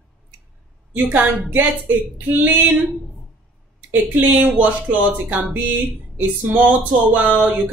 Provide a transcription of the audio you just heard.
You can get a clean washcloth. It can be a small towel. You